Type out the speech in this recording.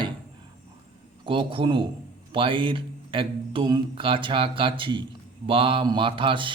কখনো পায়ের একদম কাছাকাছি বা মাথার।